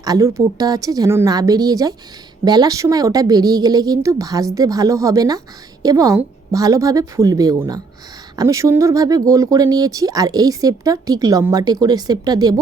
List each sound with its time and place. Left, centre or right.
0.0 s speech: centre